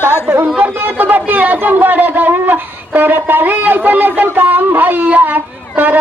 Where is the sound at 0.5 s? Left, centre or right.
Right.